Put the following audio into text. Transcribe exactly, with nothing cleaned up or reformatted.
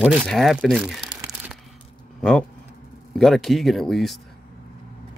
What is happening? Well, got a Keegan at least.